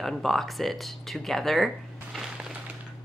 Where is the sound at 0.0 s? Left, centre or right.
Centre.